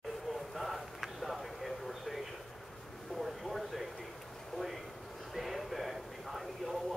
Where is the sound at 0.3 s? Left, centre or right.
Centre.